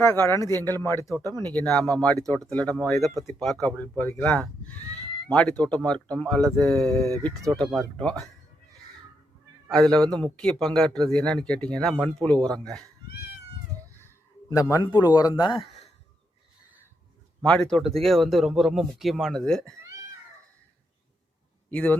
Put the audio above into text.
Garden இது எங்கள் மாடி தோட்டம். இன்றைக்கி நாம் மாடி தோட்டத்தில் நம்ம எதை பற்றி பார்க்க அப்படின்னு பார்த்தீங்கன்னா, மாடி தோட்டமாக இருக்கட்டும் அல்லது வீட்டு தோட்டமாக இருக்கட்டும், அதில் வந்து முக்கிய பங்காற்றுறது என்னன்னு கேட்டிங்கன்னா மண்புழு உரங்க. இந்த மண்புழு உரம் தான் மாடி தோட்டத்துக்கே வந்து ரொம்ப ரொம்ப முக்கியமானது. இது வந்து.